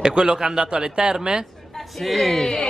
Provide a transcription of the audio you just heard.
È quello che è andato alle terme? Sì.